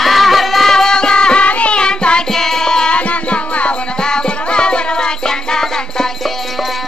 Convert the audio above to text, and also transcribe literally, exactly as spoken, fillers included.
ಹರ್ದ ಹೋಗ ಹಾವಿ ಅಂತಾಕೆ ನನ್ನವ್ವ, ಉರ್ವ ಉರ್ವ ಉರ್ವ ಕೆಂಡದಂತಾಕೆ.